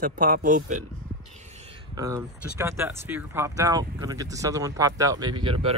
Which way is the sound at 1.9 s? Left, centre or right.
Centre.